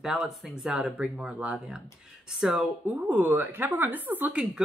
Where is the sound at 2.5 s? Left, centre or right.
Right.